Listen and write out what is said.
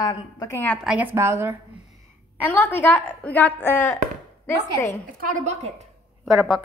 Looking at, I guess, Bowser. And look, we got this thing. It's called a bucket. We got a bucket.